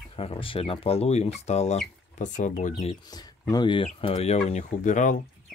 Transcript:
Хорошие на полу, им стало посвободней. Ну и я у них убирал.